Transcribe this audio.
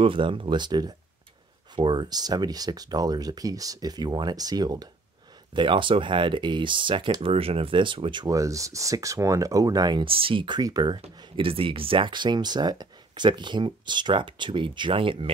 Of them listed for $76 a piece if you want it sealed. They also had a second version of this, which was 6109 Sea Creeper. It is the exact same set, except it came strapped to a giant